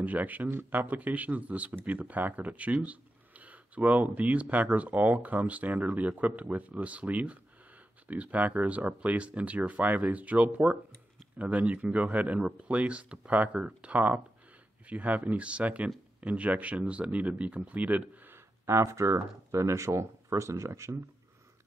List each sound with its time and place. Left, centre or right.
0.0 s speech: right
18.7 s speech: right